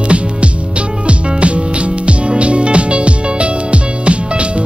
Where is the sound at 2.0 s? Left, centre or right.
Right.